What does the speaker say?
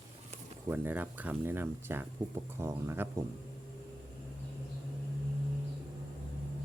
ควรได้รับคำแนะนำจากผู้ปกครองนะครับผม